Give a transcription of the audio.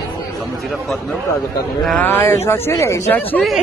Só não tira foto do meu caso, eu ficar com Ah, eu já tirei, já tirei.